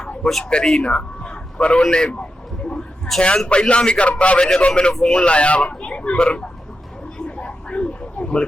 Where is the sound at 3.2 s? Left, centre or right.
Centre.